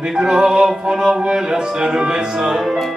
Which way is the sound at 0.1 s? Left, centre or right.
Centre.